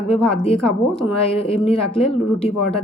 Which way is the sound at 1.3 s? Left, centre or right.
Left.